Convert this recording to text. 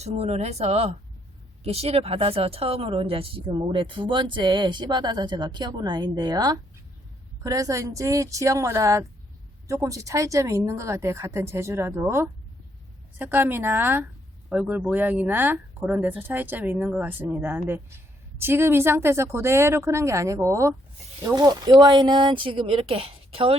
주문을 해서 이렇게 씨를 받아서 처음으로 이제 지금 올해 두 번째 씨 받아서 제가 키워본 아이인데요. 그래서인지 지역마다 조금씩 차이점이 있는 것 같아요. 같은 제주라도 색감이나 얼굴 모양이나 그런 데서 차이점이 있는 것 같습니다. 근데 지금 이 상태에서 그대로 크는 게 아니고 요 아이는 지금 이렇게 겨울